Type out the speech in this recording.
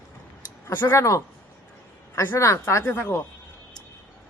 হাসো কেন? হাসো না, চালাতে থাকো।